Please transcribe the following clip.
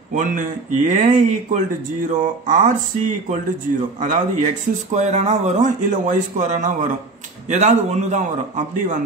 ஒன்று a equal to 0 or c equal to 0. அதாவது X ஸ்கொயரானா வரும், இல்லை ஒய் ஸ்கொயரானா வரும், ஏதாவது ஒன்று தான் வரும். அப்படி.